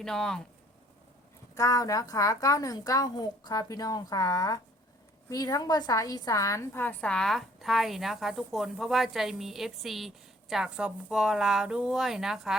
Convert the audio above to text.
พี่น้อง 9 นะคะ 9196 ค่ะพี่น้องค่ะ มีทั้งภาษาอีสานภาษาไทยนะคะ ทุกคนเพราะว่าใจมี FC จากสปปลาวด้วยนะคะ